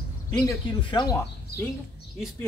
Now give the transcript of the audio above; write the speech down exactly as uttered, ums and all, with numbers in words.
Pinga aqui no chão, ó. Pinga e espirra.